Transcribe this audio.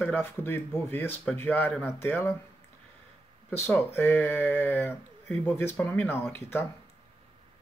Gráfico do Ibovespa diário na tela. Pessoal, Ibovespa nominal aqui, tá?